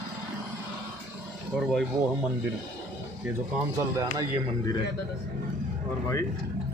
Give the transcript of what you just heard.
और भाई वो है मंदिर, ये जो काम चल रहा है ना ये मंदिर है। और भाई।